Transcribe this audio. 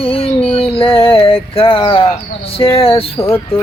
লেখা শেষ হতো।